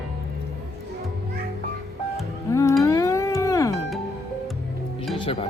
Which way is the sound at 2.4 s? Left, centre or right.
Centre.